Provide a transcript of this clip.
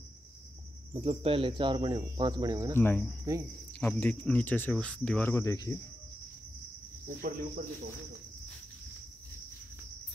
मतलब पहले चार बने हुए, पांच बने हुए ना? नहीं। नहीं। अब नीचे से उस दीवार को देखिए। ऊपर।